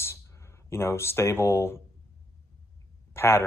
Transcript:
You know, stable pattern.